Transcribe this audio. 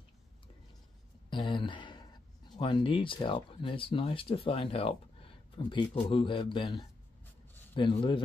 And one needs help, and it's nice to find help from people who have been living.